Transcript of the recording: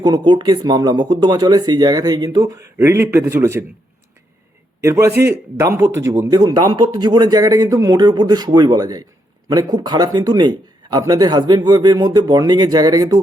কোনো court case, মামলা, মোকদ্দমা চলে, সেই জায়গা থেকে কিন্তু রিলিফ পেতে চলেছেন। এরপর আসি দাম্পত্য জীবন। দেখুন, দাম্পত্য জীবনের জায়গাটা কিন্তু মোটের উপর দিয়ে শুভই বলা যায়, মানে খুব খারাপ কিন্তু নেই। আপনাদের হাজব্যান্ড ওয়াইফের মধ্যে বন্ডিংয়ের জায়গাটা কিন্তু